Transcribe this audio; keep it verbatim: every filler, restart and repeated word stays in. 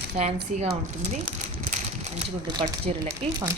ఫ్యాన్సీగా ఉంటుంది, మంచిగా ఉంటుంది పట్టు చీరలకి ఫంక్షన్.